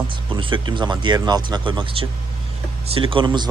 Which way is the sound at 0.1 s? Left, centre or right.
Centre.